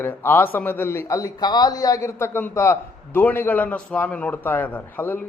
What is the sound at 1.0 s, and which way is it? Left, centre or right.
A man's voice, left.